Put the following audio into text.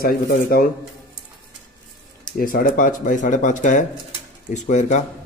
Size बता देता हूँ, ये 5.5 बाई 5.5 का है स्क्वायर का।